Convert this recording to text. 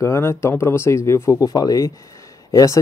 Então, para vocês verem, foi o que eu falei. Essa